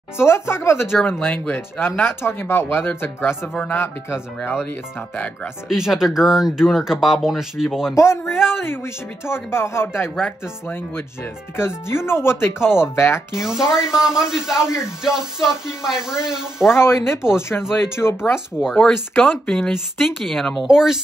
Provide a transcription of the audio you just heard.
So let's talk about the German language. And I'm not talking about whether it's aggressive or not, because in reality, it's not that aggressive. Ich hätte gern Döner Kebab ohne Zwiebeln. But in reality, we should be talking about how direct this language is. Because do you know what they call a vacuum? Sorry, Mom, I'm just out here dust sucking my room. Or how a nipple is translated to a breast wart. Or a skunk being a stinky animal. Or a